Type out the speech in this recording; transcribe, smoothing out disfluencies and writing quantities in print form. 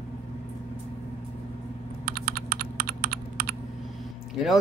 You know,